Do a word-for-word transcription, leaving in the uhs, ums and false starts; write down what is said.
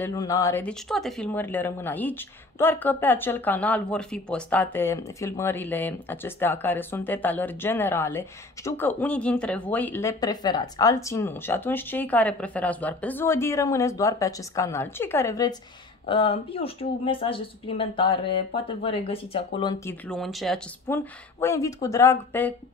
Lunare, deci toate filmările rămân aici, doar că pe acel canal vor fi postate filmările acestea care sunt etalări generale. Știu că unii dintre voi le preferați, alții nu, și atunci cei care preferați doar pe zodii, rămâneți doar pe acest canal. Cei care vreți, eu știu, mesaje suplimentare, poate vă regăsiți acolo în titlu, în ceea ce spun, vă invit cu drag pe